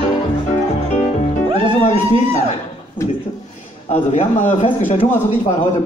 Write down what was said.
Haben wir das schon mal gespielt? Nein. Also, wir haben festgestellt, Thomas und ich waren heute